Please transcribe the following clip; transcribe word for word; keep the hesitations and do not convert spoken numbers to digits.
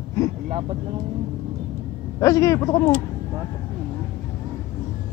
Ang lapad na ng Eh sige, putukan mo. Batok mo.